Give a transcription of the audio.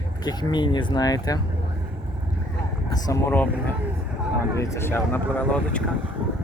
Таких міні, знаєте. Саморобних. О, дивіться, ще одна пливе лодочка.